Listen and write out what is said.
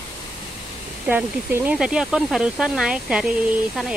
Dan di sini tadi aku barusan naik dari sana ya.